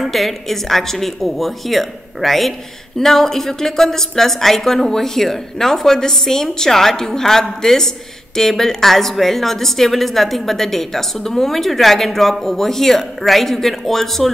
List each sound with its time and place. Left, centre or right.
0.0 s a woman's voice: centre